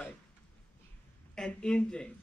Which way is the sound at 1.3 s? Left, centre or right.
Centre.